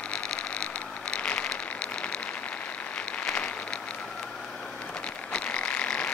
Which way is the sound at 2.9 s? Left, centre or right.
Left.